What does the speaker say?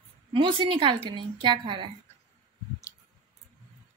मुंह से निकाल के नहीं, क्या खा रहा है?